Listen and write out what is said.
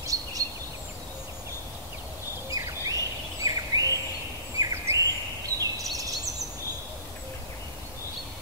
(no speech)